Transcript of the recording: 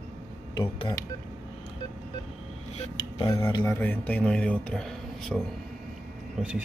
Toca pagar la renta y no hay de otra. So, así.